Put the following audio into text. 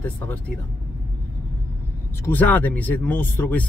Questa partita. Scusatemi se mostro questa.